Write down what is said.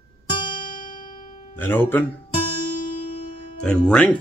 Then open, then ring